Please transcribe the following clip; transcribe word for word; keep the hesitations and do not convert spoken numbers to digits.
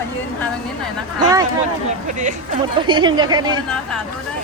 ยืนทางตรงนี้หน่อยนะคะ ได้ค่ะ หมดพอดี หมดพอดียังเหลือแค่นี้ โมทนาสาธุด้วย